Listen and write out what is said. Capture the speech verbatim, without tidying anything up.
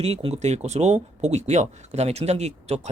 공급될 것으로 보고 있고요. 그 다음에 중장기적.